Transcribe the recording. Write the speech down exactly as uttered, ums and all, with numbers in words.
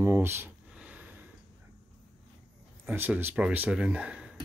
Almost, I said it's probably seven.